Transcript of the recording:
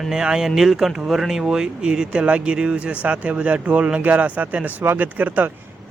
અને અહીંયા નીલકંઠ વર્ણી હોય એ રીતે લાગી રહ્યું છે. સાથે બધા ઢોલ નગારા સાથે સ્વાગત કરતા હોય.